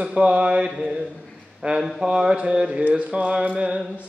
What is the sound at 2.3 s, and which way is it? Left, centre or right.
Speech, centre.